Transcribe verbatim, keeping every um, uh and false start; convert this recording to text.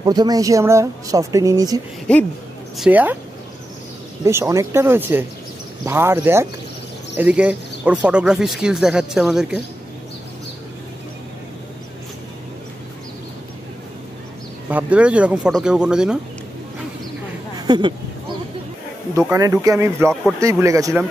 প্রথমে এসে আমরা সফটে নিয়ে নিয়েছি। এই শ্রেয়া বেশ অনেকটা রয়েছে ভার, দেখ এদিকে ওর ফটোগ্রাফি স্কিলস দেখাচ্ছে আমাদেরকে। ভাবতে পেরেছো এরকম ফটো কেউ কোনোদিনও? দোকানে ঢুকে আমি ব্লগ করতেই ভুলে গেছিলাম।